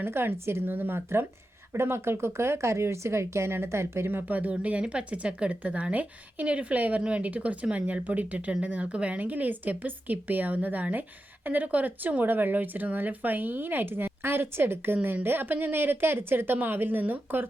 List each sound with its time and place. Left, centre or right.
0.0 s speech: right
4.3 s speech: right